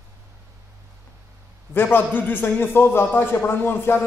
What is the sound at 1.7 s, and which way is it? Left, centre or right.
A man's voice, left.